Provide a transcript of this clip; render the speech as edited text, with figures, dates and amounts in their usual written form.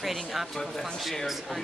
Creating optical functions on